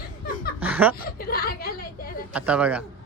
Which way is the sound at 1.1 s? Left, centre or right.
Left.